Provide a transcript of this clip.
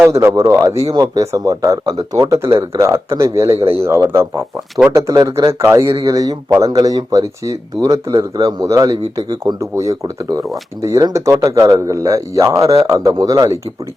நபரோ அதிகமா பேச மாட்டார். அந்த தோட்டத்துல இருக்கிற அத்தனை வேலைகளையும் அவர் தான் பார்ப்பார். தோட்டத்துல இருக்கிற காய்கறிகளையும் பழங்களையும் பறிச்சு தூரத்துல இருக்கிற முதலாளி வீட்டுக்கு கொண்டு போய் கொடுத்துட்டு வருவார். இந்த இரண்டு தோட்டக்காரர்கள்ல யார அந்த முதலாளிக்கு பிடிக்கும்?